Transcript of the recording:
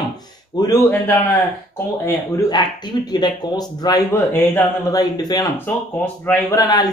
ഒരു എന്താണ് ഒരു ആക്ടിവിറ്റിയുടെ കോസ്റ്റ് ഡ്രൈവർ ഏതാന്നുള്ളത് ഐഡന്റിഫൈ ചെയ്യണം. So cost driver analysis.